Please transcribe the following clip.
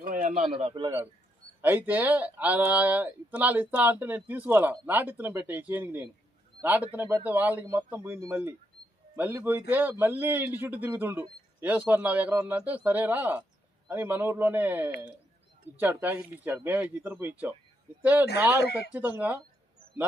అన్న అన్నాడు ఆ పిల్లగాడు. అయితే ఆ ఇత్తనాలు ఇస్తా అంటే నేను తీసుకోవాలా, నాటి ఇత్తనం పెట్టే ఈ చేనికి. నేను నాటి ఇత్తనం పెడితే వాళ్ళకి మొత్తం పోయింది. మళ్ళీ మళ్ళీ పోయితే మళ్ళీ ఇంటి చుట్టూ తిరుగుతుండు, వేసుకున్నావు ఎకరం అంటే సరేరా అని మన ఊర్లోనే ఇచ్చాడు, ప్యాకెట్లు ఇచ్చాడు. మేమే ఇద్దరు పోయి ఇచ్చాం. ఇస్తే నారు ఖచ్చితంగా.